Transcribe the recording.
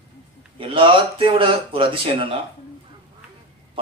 எல்லாத்தையும் விட ஒரு அதிசயம் என்னென்னா,